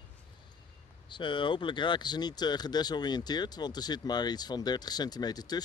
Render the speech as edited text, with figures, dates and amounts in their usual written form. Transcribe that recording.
Hopelijk raken ze niet gedesoriënteerd, want er zit maar iets van 30 centimeter tussen.